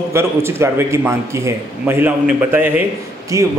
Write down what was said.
कर उचित कार्रवाई की मांग की है। महिलाओं ने बताया है कि।